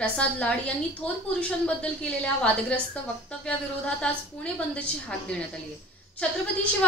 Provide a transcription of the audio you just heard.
प्रसाद लाड यांनी थोर पुरुषांबद्दल केलेल्या वादग्रस्त वक्तव्याविरोधात आज पुणे बंदची हाक देण्यात आली आहे. छत्रपती.